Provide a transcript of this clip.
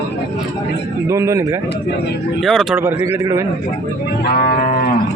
दोन दोन आहेत का? यावर थोडंफार इकडे तिकडे होईल.